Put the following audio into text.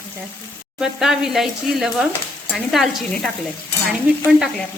पत्ता, विलायची, लवंग आणि दालचिनी टाकलंय आणि मीठ पण टाकलंय.